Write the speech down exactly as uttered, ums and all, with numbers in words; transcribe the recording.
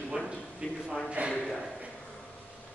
One thing to find to your death.